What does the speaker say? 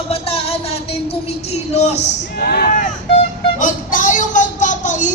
Kabataan natin kumikilos. Huwag tayo magpapaiwan.